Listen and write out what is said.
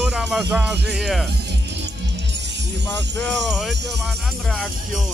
Massage hier. Die Masseure heute mal eine andere Aktion.